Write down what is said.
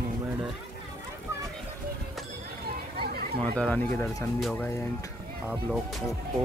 Moment है, माता रानी के दर्शन भी हो गए एंड आप लोगों को।